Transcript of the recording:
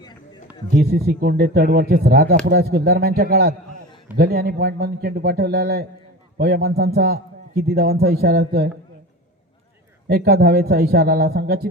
DCC Kondethad versus Rajapur high school. दरम्यानच्या काळात गली आणि पॉईंट मधून चेंडू पाठवलेला आहे. पाहूया माणसांचा किती धावांचा इशारा येतोय. एका धावेचा इशाराला संघाची.